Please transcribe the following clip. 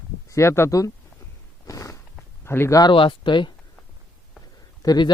शेतातून खाली गार वाजतंय तरी.